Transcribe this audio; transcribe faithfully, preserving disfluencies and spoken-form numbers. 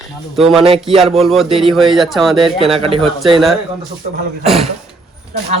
তো মানে কি আর বলবো, দেরি হয়ে যাচ্ছে আমাদের, কেনাকাটি হচ্ছেই না।